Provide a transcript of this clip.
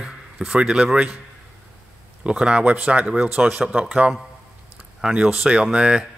The free delivery. Look on our website, therealtoyshop.com, and you'll see on there